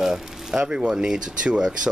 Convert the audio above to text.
Everyone needs a 2XO.